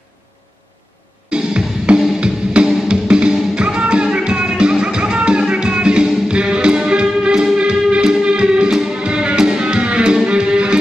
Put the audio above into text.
Come on, everybody. Come on, everybody.